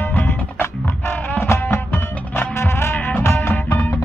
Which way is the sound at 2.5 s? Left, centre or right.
Left.